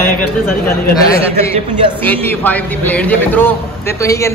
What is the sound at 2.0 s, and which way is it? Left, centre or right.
A man's voice, centre.